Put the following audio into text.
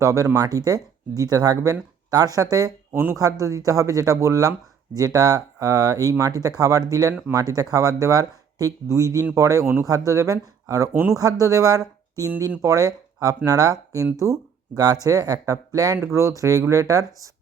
টবের মাটিতে দিতে থাকবেন। তার সাথে অনুখাদ্য দিতে হবে, যেটা বললাম, যেটা এই মাটিতে খাবার দিলেন, মাটিতে খাবার দেওয়ার ঠিক 2 দিন পরে অনুখাদ্য দেবেন। আর অনুখাদ্য দেওয়ার 3 দিন পরে আপনারা কিন্তু গাছে একটা plant growth regulator.